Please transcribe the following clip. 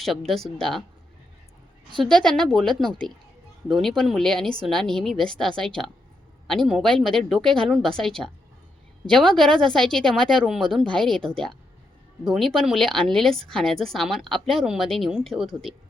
शब्दसुद्धा त्यांना बोलत नव्हते. दोन्ही पण मुले आणि सुना नेहमी व्यस्त असायच्या आणि मोबाईलमध्ये डोके घालून बसायच्या. जेव्हा गरज असायची तेव्हा त्या रूममधून बाहेर येत होत्या. दोन्ही पण मुले आणलेले खाण्याचं सामान आपल्या रूममध्ये नेऊन ठेवत होते.